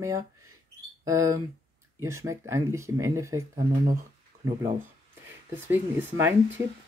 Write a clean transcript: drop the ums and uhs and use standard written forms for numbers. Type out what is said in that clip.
Mehr. Ihr schmeckt eigentlich im Endeffekt dann nur noch Knoblauch. Deswegen ist mein Tipp,